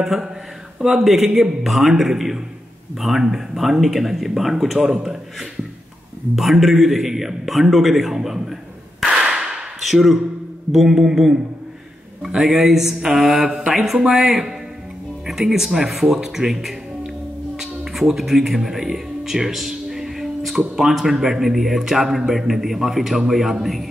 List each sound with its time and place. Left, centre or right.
0.0 s a man's voice: centre
9.1 s whip: centre
10.7 s a man's voice: centre
13.3 s speech: right
13.7 s a man's voice: centre
17.6 s music: centre
20.5 s speech: centre